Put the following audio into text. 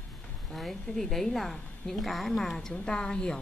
Đấy, thế thì đấy là những cái mà chúng ta hiểu.